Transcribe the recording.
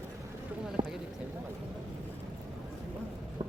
조그마한 가게들이 재밌는 것 같아요.